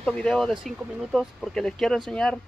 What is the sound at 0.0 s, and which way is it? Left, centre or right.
Speech, centre.